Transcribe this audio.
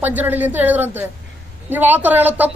ಪಂಚನಹಳ್ಳಿ ಅಂತ ಹೇಳಿದ್ರಂತೆ. ನೀವು ಆ ಥರ ಹೇಳೋದು ತಪ್ಪು.